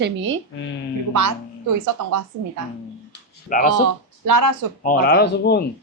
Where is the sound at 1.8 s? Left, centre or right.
Right.